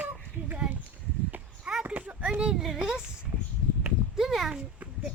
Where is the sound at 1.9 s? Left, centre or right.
Right.